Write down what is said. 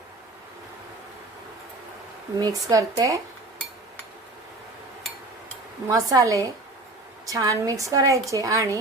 Mix करते. मसाले छान मिक्स करायचे आणि.